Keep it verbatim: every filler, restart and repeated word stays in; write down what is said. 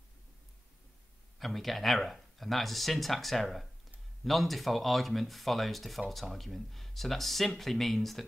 And we get an error, and that is a syntax error. Non-default argument follows default argument. So that simply means that